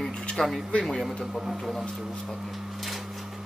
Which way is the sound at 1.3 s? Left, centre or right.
Centre.